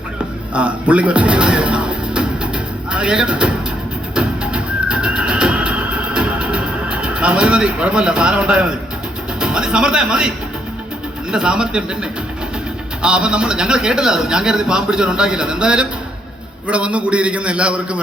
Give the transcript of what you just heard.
ആ പുള്ളിക്ക് ഒറ്റയ്ക്ക് മതി. ആ കേക്കട്ടെ. ആ മതി മതി, കുഴപ്പമില്ല, സാധനം ഉണ്ടായാൽ മതി. മതി സമർത്ഥ, മതി നിന്റെ സാമർത്ഥ്യം പിന്നെ. ആ അപ്പം ഞങ്ങൾ കേട്ടില്ല അത്, ഞാൻ കരുതി പാമ്പ് പിടിച്ചവരുണ്ടാക്കിയില്ല. എന്തായാലും ഇവിടെ വന്നു കൂടിയിരിക്കുന്ന എല്ലാവർക്കും.